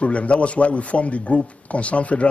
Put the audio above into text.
Problem. That was why we formed the group Concerned Federal.